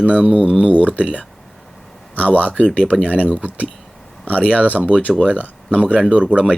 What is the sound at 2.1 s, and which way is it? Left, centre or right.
Speech, left.